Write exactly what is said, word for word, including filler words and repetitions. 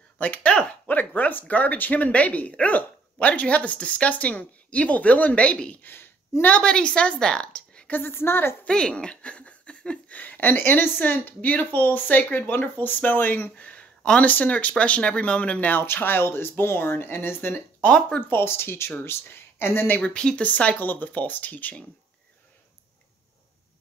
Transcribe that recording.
Like, ugh, what a gross garbage human baby. Ugh, why did you have this disgusting evil villain baby? Nobody says that because it's not a thing. An innocent, beautiful, sacred, wonderful smelling, honest in their expression every moment of now child is born and is then offered false teachers, and then they repeat the cycle of the false teaching.